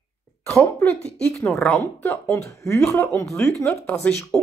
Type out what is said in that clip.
Komplette Ignoranten und Heuchler und Lügner, das ist